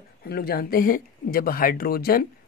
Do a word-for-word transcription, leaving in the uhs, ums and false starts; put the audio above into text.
हम लोग जानते हैं जब हाइड्रोजन।